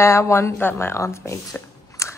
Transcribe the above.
I have one that my aunt made too.